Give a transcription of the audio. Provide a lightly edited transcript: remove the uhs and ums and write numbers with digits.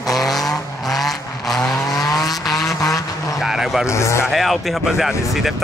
Caralho, o barulho desse carro é alto, hein, rapaziada? Esse aí deve